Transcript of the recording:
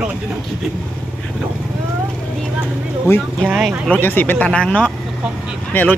นอนอยู่น้ำขี้ดิน อุ้ยยายรถยังสีเป็นตานังเนาะ เนี่ยรถ